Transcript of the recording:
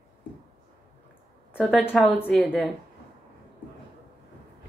ცოტა ჩაუწიე დე.